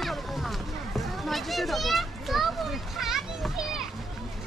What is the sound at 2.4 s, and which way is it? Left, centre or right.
Children playing, right.